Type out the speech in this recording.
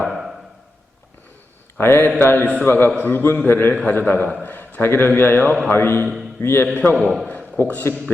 아야의 딸 리스바가 굵은 베를 가져다가 자기를 위하여 바위 위에 펴고 곡식.